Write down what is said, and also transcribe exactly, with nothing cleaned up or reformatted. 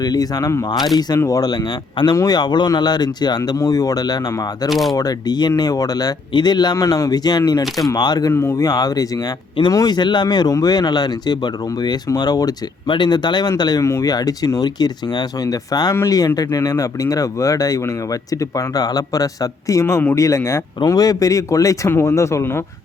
Release ஆன Morrison ஓடலைங்க. அந்த movie அவ்வளோ நல்லா இருந்துச்சு, அந்த மூவி ஓடலை. நம்ம அதர்வாவோட டிஎன்ஏ ஓடலை. இது இல்லாமல் நம்ம விஜய் அண்ணி நடித்த மார்கன் மூவியும் ஆவரேஜுங்க. இந்த மூவிஸ் எல்லாமே ரொம்பவே நல்லா இருந்துச்சு, பட் ரொம்பவே சுமாராக ஓடுச்சு. பட் இந்த தலைவன் தலைவி மூவி அடித்து நொறுக்கிருச்சுங்க. ஸோ இந்த ஃபேமிலி என்டர்டெய்னர் அப்படிங்கிற வேர்டை இவனுங்க வச்சுட்டு பண்ணுற அலப்பறை சத்தியமாக முடியலைங்க. ரொம்பவே பெரிய கொள்ளை சம்பவம் தான் சொல்லணும்.